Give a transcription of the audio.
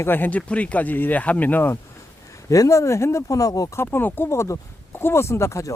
핸즈프리까지 이래 하면은 옛날에는 핸드폰하고 카폰을 꼽아 쓴다 하죠.